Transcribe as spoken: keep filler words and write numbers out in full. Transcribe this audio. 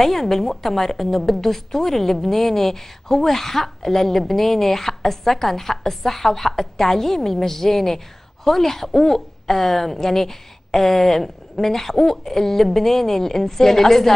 بين بالمؤتمر انه بالدستور اللبناني هو حق للبناني، حق السكن، حق الصحة، وحق التعليم المجاني. هول حقوق آه يعني آه من حقوق اللبناني الإنسان يعني. أصلا.